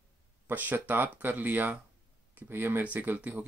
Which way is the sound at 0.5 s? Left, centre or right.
Right.